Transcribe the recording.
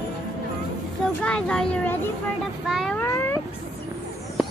So guys, are you ready for the fireworks?